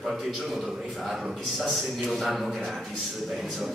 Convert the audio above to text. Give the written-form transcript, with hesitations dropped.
Qualche giorno dovrei farlo, chissà se me lo danno gratis, penso.